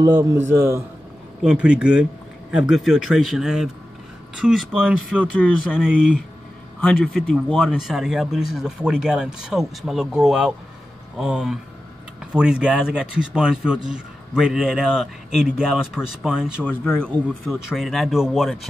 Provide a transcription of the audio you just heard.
All of them is doing pretty good. Have good filtration. I have two sponge filters and a 150 water inside of here. I believe this is a 40-gallon tote. It's my little grow out for these guys. I got two sponge filters rated at 80 gallons per sponge, so it's very over filtrated. I do a water check.